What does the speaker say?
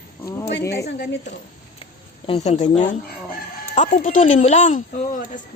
50 isang ganito. Yan, isang ganyan. Ah, puputulin mo lang. Oo, tapos.